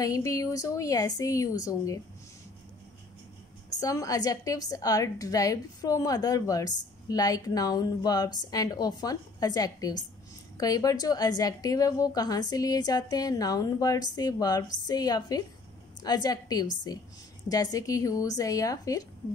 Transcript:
कहीं भी यूज़ हो या ऐसे ही यूज़ होंगे। Some adjectives are derived from other words like noun, verbs and often adjectives. कई बार जो एडजेक्टिव है वो कहाँ से लिए जाते हैं? नाउन वर्ड से, वर्ब से या फिर एडजेक्टिव से, जैसे कि ह्यूज है या फिर।